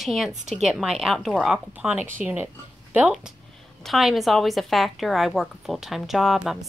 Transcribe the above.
Chance to get my outdoor aquaponics unit built. Time is always a factor. I work a full-time job. I'm a